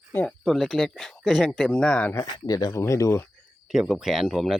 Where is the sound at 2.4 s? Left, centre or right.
Left.